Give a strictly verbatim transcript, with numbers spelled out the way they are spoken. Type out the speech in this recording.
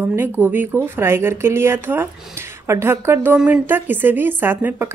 हमने गोभी को फ्राई करके लिया था और ढककर दो मिनट तक इसे भी साथ में पका।